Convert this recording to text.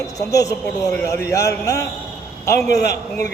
சந்தோஷப்படுவார்கள். அது யாருன்னா அவங்க தான். உங்களுக்கு.